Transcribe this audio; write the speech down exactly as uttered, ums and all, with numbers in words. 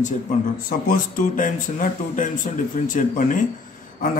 பண்ணுறோம். Suppose two டைம்ஸ்னால் two டைம்ஸும் differentiate பண்ணி அந்த.